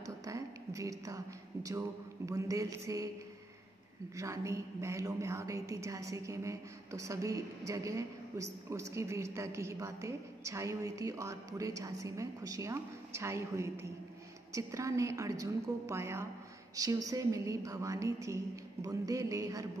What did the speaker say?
होता है वीरता। जो बुंदेल से रानी महलों में आ गई थी झांसी के में, तो सभी जगह उसकी वीरता की ही बातें छाई हुई थी और पूरे झांसी में खुशियाँ छाई हुई थी। चित्रा ने अर्जुन को पाया, शिव से मिली भवानी थी, बुंदेले हर।